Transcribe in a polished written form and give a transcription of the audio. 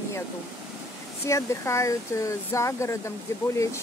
Нету. Все отдыхают за городом, где более